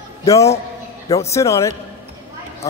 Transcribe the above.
Don't sit on it.